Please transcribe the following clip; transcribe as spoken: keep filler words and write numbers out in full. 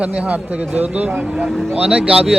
হাট থেকে যেহেতু অনেক গাভী।